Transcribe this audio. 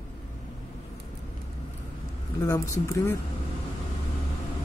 Le damos imprimir.